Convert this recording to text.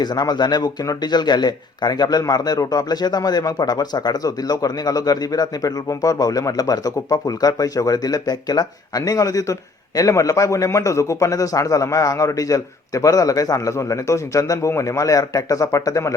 आम्हाला जाण्या Burkina diesel घ्यायले, कारण की आपल्याला मारणे रोटो आपल्या शेतामध्ये. मग फटाफट सकाळच होती, लवकर निघालो. गर्दी बी राहत नाही पेट्रोल पंपावर. भाऊले म्हटलं भरतं कुप्पा फुलकार, पैसे वगैरे दिले, पॅक केला आणि निघालो तिथून. यायला म्हटलं पाय बोने म्हणतो जो कुप्पा नाही तर सांड झाला माझ्या अंगावर डिझेल. ते बरं झालं काही सांडलं सोडलं नाही. तो चंदन भाऊ म्हणे मला यार ट्रॅक्टरचा पट्टा दे म्हटलं.